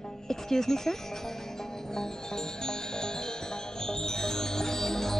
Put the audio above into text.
Excuse me sir.